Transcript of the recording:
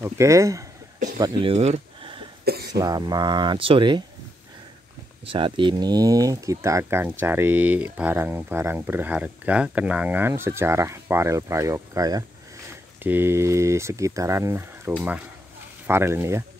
Oke, Sobat Ngliyur, selamat sore. Saat ini kita akan cari barang-barang berharga, kenangan sejarah Farel Prayoga ya, di sekitaran rumah Farel ini ya.